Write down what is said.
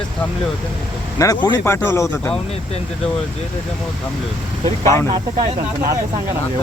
थांबले होते ना इथं. नाही नाही, कोणी पाठवलं होतं त्यांना? पाहुणे त्यांच्या जवळचे, त्याच्यामुळे थांबले होते. तरी काय पाहुणे. नातं काय त्यांचं? नातं सांगा ना म्हणजे.